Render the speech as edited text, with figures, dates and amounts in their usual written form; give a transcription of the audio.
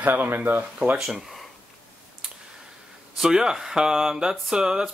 Have them in the collection. So yeah, that's